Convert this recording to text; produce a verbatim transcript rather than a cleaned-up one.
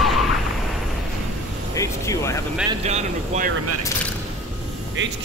H Q, I have a man down and require a medic. H Q.